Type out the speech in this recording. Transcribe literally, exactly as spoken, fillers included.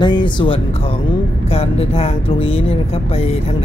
ในส่วนของการเดินทางตรงนี้เนี่ยนะครับไปทางไหน